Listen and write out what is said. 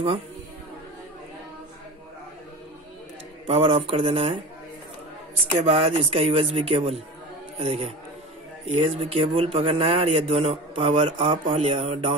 Power of कर देना है। उसके बाद इसका USB cable, देखिए USB cable पकड़ना है और ये दोनों पावर अप और डाउन।